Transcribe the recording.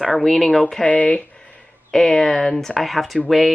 Are weaning okay, and I have to weigh